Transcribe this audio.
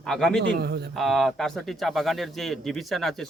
আগামী দিন তারসাটি চা বাগানের যে ডিভিশন আছে।